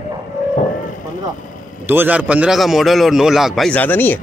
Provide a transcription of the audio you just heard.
2015 का मॉडल और 9 लाख, भाई ज़्यादा नहीं है?